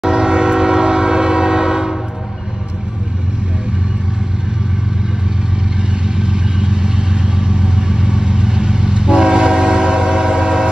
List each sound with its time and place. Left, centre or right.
0.0 s train: right
6.0 s vehicle: right